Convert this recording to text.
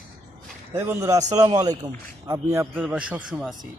এই বন্ধুরা, আসসালামু আলাইকুম। আমি আপনাদের বাসায় সবসময় আছি।